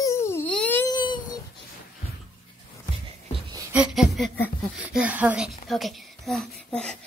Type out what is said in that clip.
Okay.